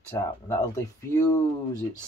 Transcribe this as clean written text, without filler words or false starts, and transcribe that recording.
tap. And that'll diffuse.